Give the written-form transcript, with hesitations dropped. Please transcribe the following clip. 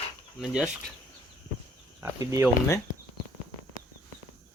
અને જસ્ટ આપી દઈએ અમને.